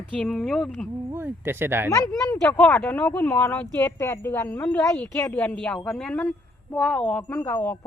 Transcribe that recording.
ทิ่มอยู่ โอ้ยแต่เสียดาย มันจะคลอดแล้วเนาะคุณหมอเนาะ7-8 เดือน มันเหลืออีกแค่เดือนเดียวกันแม่นมันบ่ออกมันก็ออก